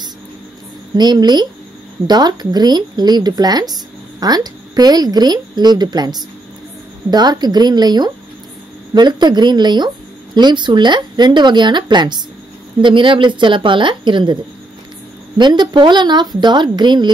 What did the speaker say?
Namely dark green leaved plants and pale green leaved plants. Dark greenலையும் வெளுத்த greenலையும் leaves உள்ள ரெண்டு வகையான plants இந்த mirabilis ஜலப்பால இருந்தது. When the pollen of dark green